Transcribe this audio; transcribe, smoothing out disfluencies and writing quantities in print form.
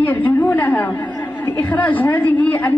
يبذلونها لإخراج هذه.